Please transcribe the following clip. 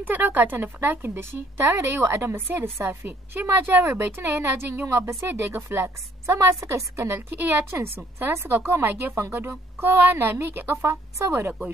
Ta ɗauka ta nufi ɗakin da shi tare da yi wa Adamu sai da safe. Shi ma Jabir bai tuna yana jin yunwa ba sai da ya ga flax. Zama suka narki iya cin su, sannan suka koma gefen gado, kowa na miƙe ƙafa saboda ƙoshi.